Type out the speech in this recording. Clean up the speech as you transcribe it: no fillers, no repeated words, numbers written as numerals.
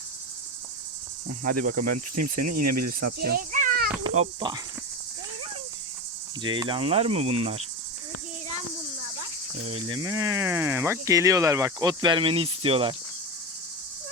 Hadi bakalım, ben tutayım seni, inebilirsin, atlayalım. Ceylan. Hoppa. Ceylanlar mı bunlar? Bu ceylan bunlar bak. Öyle mi? Bak geliyorlar bak. Ot vermeni istiyorlar.